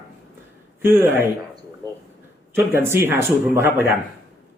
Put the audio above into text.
คือไอ้ ห้าสูตรเลย ชนกันสี่หาสูตรคุณบ่ครับอาจารย์